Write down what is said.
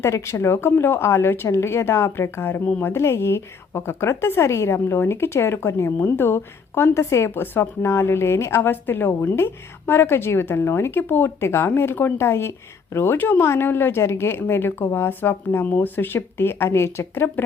అంతరిక్ష లోకంలో ఆలోచనలు యథాప్రకారము మొదలయ్యి ఒక క్రొత్త శరీరంలోనికి చేరుకునే ముందు కొంతసేపు స్వప్నాలు లేని అవస్థలో ఉండి మరొక జీవితంలోనికి పూర్తిగా మేల్కొంటాయి. రోజు మానవుల్లో జరిగే మెలకువ, స్వప్నము, సుషుప్తి అనే చక్ర.